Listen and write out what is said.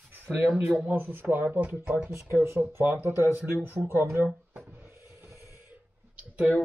Flere millioner subscriber, det faktisk kan jo så forandre deres liv fuldkommen jo. Det er jo.